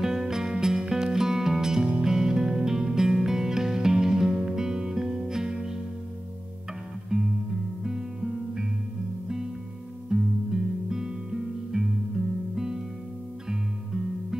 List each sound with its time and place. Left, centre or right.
0.0 s music: centre
7.1 s music: centre
10.0 s music: centre